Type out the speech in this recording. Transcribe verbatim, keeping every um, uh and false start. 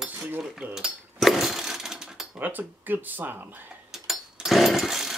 Let's see what it does. Well, that's a good sign.